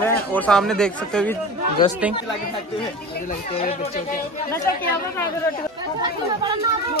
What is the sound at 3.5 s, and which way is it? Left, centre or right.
Speech, centre.